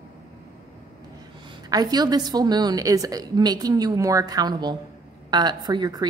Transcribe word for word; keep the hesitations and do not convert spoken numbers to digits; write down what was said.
I feel this full moon is making you more accountable uh, for your creativity.